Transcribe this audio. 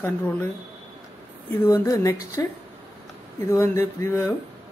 Control. இது வந்து next, இது வந்து ப்ரிவியூ.